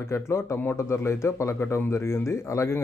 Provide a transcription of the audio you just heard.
మార్కెట్లో టమోటా ధరలు అయితే పలకటం జరిగింది. అలాగే.